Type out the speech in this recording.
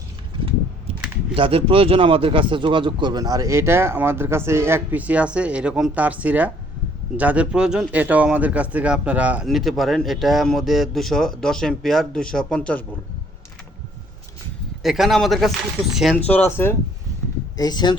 যাদের প্রয়োজন আমাদের কাছে যোগাযোগ করবেন। আর এটা আমাদের কাছে এক পিসি আছে এরকম তার সিরা, যাদের প্রয়োজন এটাও আমাদের কাছ থেকে আপনারা নিতে পারেন। এটার মধ্যে 210 এম্পিয়ার, 250 ভোল্ট। এখানে আমাদের কাছে কিছু সেন্সর আছে। এই সেন্সর।